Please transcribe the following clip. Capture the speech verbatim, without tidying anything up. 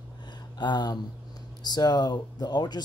Um, so the ultra.